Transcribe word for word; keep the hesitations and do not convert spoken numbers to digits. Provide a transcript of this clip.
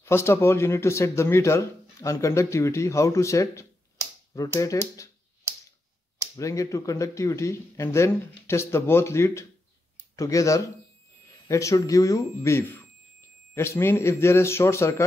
First of all, you need to set the meter on conductivity. How to set? Rotate it, bring it to conductivity, and then test the both lead together. It should give you beep. It's mean if there is short circuit.